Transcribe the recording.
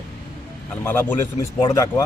आणि मला बोलले, तुम्ही स्पॉट दाखवा.